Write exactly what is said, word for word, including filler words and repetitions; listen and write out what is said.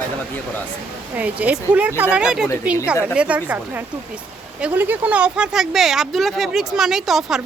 পায়জামা দিয়ে করা আছে। এই যে এই ফুলের কালারে, এটা হচ্ছে pink colour, leather কাট। হ্যাঁ, টু পিস। এগুলো কি কোনো অফার থাকবে? আব্দুল্লাহ ফেব্রিক্স মানেই তো অফার।